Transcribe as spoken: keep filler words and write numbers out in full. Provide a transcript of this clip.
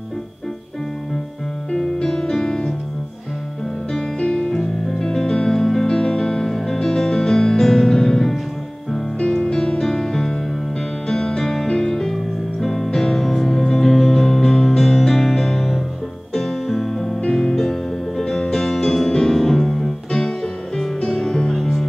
(no speech)